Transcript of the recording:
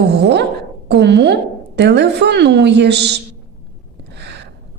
Того, кому телефонуєш.